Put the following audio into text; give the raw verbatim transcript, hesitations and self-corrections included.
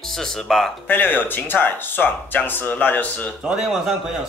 四十八，配料有芹菜、蒜、姜丝、辣椒丝。昨天晚上朋友。